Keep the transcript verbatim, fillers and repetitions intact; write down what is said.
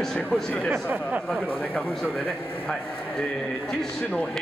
してほしいです。つば九郎ね、花粉症でね。はい。えー、ティッシュの。